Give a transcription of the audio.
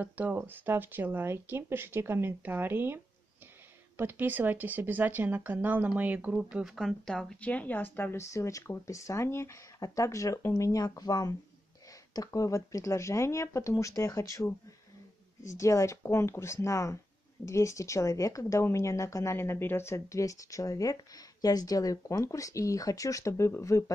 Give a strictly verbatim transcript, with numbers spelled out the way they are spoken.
То ставьте лайки, пишите комментарии. Подписывайтесь обязательно на канал, на мои группы ВКонтакте. Я оставлю ссылочку в описании. А также у меня к вам такое вот предложение, потому что я хочу сделать конкурс на двести человек. Когда у меня на канале наберется двести человек, я сделаю конкурс и хочу, чтобы вы